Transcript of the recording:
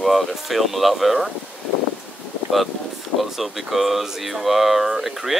You are a film lover, but also because you are a creator.